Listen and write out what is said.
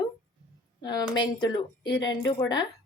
మెంతులు ఈ రెండు కూడా.